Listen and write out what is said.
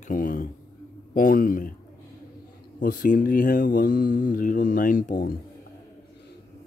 हुए हैं पौंड में। और सीनरी है 109 पाउंड।